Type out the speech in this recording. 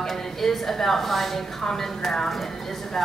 And it is about finding common ground, and it is about